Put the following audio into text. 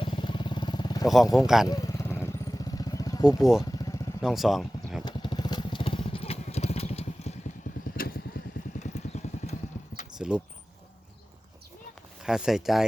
เจ้าของโครงการนะครับ ผู้ปู น้องสองนะครับ สรุป ค่าใช้จ่าย